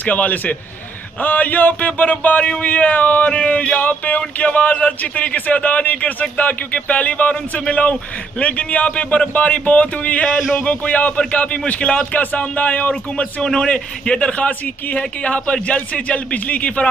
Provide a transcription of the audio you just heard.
के हवाले से यहाँ पे बर्फबारी हुई है और यहाँ पे उनकी आवाज़ अच्छी तरीके से अदा नहीं कर सकता क्योंकि पहली बार उनसे मिला हूँ, लेकिन यहाँ पे बर्फबारी बहुत हुई है। लोगों को यहाँ पर काफ़ी मुश्किलात का सामना है और हुकूमत से उन्होंने ये दरख्वास्त की है कि यहाँ पर जल्द से जल्द बिजली की।